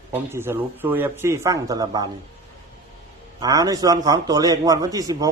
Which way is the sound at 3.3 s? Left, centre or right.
Centre.